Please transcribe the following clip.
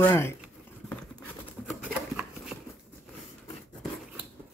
Right.